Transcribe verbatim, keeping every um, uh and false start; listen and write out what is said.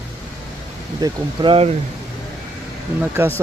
De comprar una casa.